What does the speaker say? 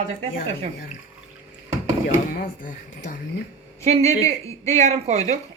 Alacak değil mi Fatoş'um? Yarım yarım. Ya almaz da tahminim. Şimdi bir de yarım koyduk.